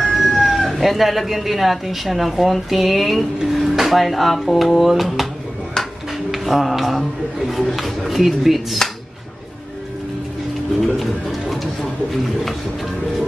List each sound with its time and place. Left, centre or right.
0.1 s speech: centre
5.8 s music: left
6.3 s speech: centre
11.0 s speech: centre